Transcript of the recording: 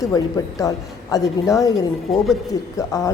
வழிபட்டால் அது விநாயகரின் கோபத்திற்கு.